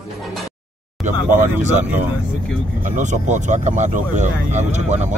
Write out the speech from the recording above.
Bịa gbawara ụzọ nnọọ. No support aka m adọkwa ya agụchakwana m.